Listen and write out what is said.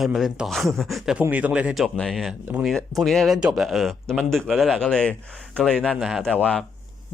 ค่อยมาเล่นต่อ แต่พรุ่งนี้ต้องเล่นให้จบนะเนี่ยพรุ่งนี้เล่นจบแหละเออแต่มันดึกแล้วแหละก็เลยนั่นนะฮะแต่ว่า